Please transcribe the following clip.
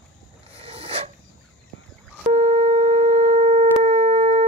(no speech)